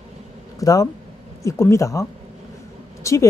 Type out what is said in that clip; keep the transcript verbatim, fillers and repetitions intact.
그 다음 입구입니다. 집에.